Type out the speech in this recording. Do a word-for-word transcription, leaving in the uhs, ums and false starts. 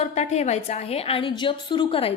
ठेवायचा आहे आणि जप सुरू करायचा.